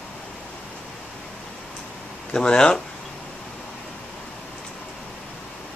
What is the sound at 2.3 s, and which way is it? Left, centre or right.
Speech, left.